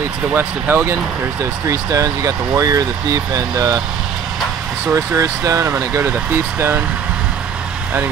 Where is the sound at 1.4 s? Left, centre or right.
Right.